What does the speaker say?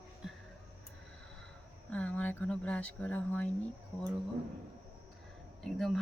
আর আমার এখনও ব্রাশ করা হয়নি, করব। একদম।